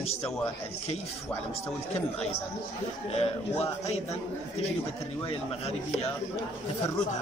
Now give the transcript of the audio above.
مستوى الكيف وعلى مستوى الكم أيضا. وأيضا تجربة الرواية المغاربية تفردها.